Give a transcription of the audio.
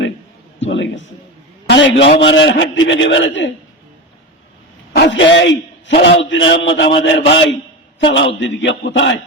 চলে গেছে। তারেক রহমানের হাড্ডি ভেঙে ফেলেছে। আজকে এই সালাউদ্দিন আহমদ আমাদের ভাই, সালাউদ্দিন গিয়ে কোথায়?